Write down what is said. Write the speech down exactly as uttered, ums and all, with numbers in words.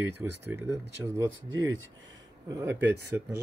Выставили, да? Сейчас двадцать девять. Опять set нажимаем.